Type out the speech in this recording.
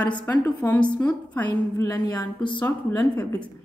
Are spun to form smooth fine woollen yarn to soft woollen fabrics.